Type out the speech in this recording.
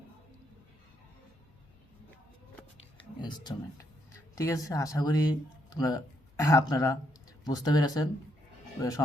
Instrument. ঠিক আছে, আশা করি আপনারা বুঝতে পেরেছেন।